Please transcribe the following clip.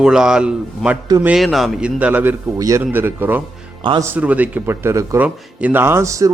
கடவுளால் மட்டுமே நாம் இந்த அளவிற்கு உயர்ந்திருக்கிறோம், ஆசீர்வதிக்கப்பட்டிருக்கிறோம். இந்த.